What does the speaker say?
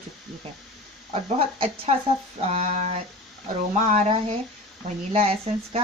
चुकी है और बहुत अच्छा सा अरोमा आ रहा है वनीला एसेंस का।